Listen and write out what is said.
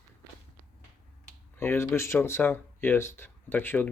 Jest błyszcząca? Jest. Tak się odbija.